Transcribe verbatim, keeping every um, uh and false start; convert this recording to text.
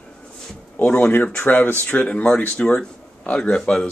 Older one here of Travis Tritt and Marty Stuart, autographed by those.